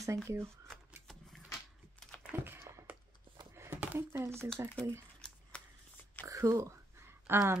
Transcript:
Thank you. I think that is exactly cool.